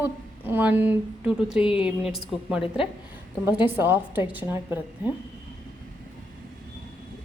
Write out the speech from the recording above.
1, 2 to 3 minutes cook ಮಾಡಿದರೆ ತುಂಬಾ ಸಾಫ್ಟಾಗಿ ಚೆನ್ನಾಗಿ ಬರುತ್ತೆ.